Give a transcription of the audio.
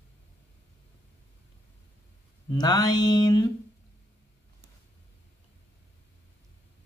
9.